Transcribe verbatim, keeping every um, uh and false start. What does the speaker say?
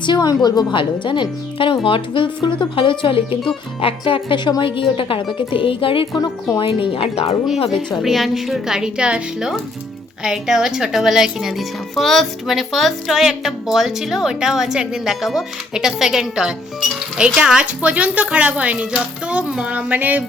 চেয়েও আমি বলবো ভালো, জানেন, কারণ হট হুইলসগুলো তো ভালো চলে, কিন্তু একটা একটা সময় গিয়ে ওটা খারাপ হয়, কিন্তু এই গাড়ির কোনো ক্ষয় নেই আর দারুণভাবে চলে। প্রিয়াংশুর গাড়িটা আসলো, আর এটাও ছোটবেলায় কিনে দিয়েছিলাম ফার্স্ট, মানে ফার্স্ট টয় একটা বল ছিল, ওটাও আছে, একদিন দেখাবো। এটা সেকেন্ড টয়। এইটা আজ পর্যন্ত খারাপ হয়নি, যত মানে।